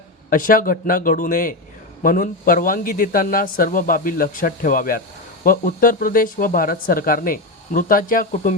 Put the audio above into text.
अशा घटना घडू नये म्हणून परवानगी देताना सर्व बाबी लक्षात ठेवाव्यात व उत्तर प्रदेश व भारत सरकारने मृताच्या कुटुंबियांना.